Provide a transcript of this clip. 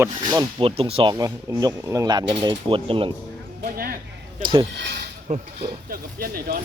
นอนปวดตรงศอกนะยกนั่งลานยำใดปวดยำนั้น บ่ยากเจ้าก็เปลี่ยนไอ้ดอน